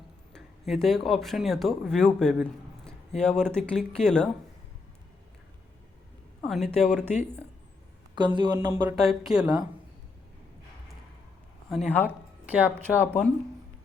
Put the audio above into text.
इथे एक ऑप्शन येतो व्ह्यू पे बिल, यावरती क्लिक केलं आणि त्यावरती consumer number type केला आणि हा कॅपचा आपण.